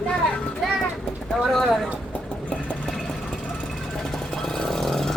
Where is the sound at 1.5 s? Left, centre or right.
Centre.